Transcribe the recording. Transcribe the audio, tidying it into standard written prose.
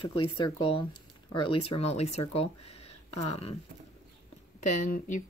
Circle, or at least remotely circle, then you